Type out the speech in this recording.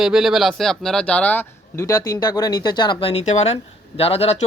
Available আছে। আপনারা যারা দুইটা তিনটা করে নিতে চান আপনারা নিতে পারেন। যারা যারা।